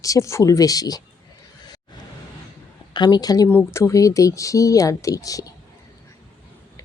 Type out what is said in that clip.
চেয়ে ফুল বেশি। আমি খালি মুগ্ধ হয়ে দেখি আর দেখি।